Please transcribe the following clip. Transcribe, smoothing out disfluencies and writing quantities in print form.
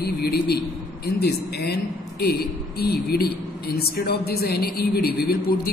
VDB. In this NAEVD, instead of this NAEVD, we will put the